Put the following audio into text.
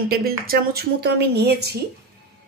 Table চামচ মতো আমি নিয়েছি।